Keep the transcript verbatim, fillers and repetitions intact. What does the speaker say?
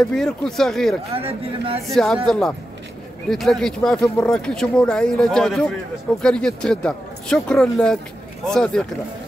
كبيرك وصغيرك سي عبد الله اللي تلاقيت معاه في مراكش ومول العائلة تاعته وكان يتغدى. شكرا لك صديقنا.